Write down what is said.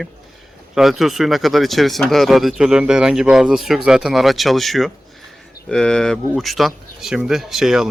Radyatör suyuna kadar içerisinde, radyatörlerinde herhangi bir arızası yok. Zaten araç çalışıyor. Bu uçtan şimdi şeyi alın.